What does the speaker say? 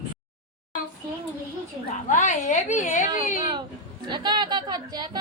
বাবা, heavy heavy. একা একা খাচ্ছে, একা।